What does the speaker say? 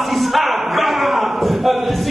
Si sa.